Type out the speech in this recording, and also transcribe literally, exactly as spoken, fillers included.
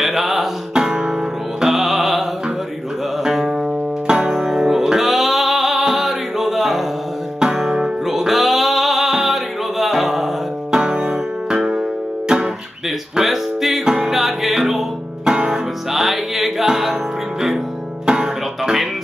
Era rodar y rodar, rodar y rodar, rodar y rodar. Después dijo un arriero, pues hay llegar primero, pero también.